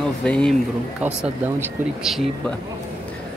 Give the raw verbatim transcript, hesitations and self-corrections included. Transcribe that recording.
Novembro, calçadão de Curitiba.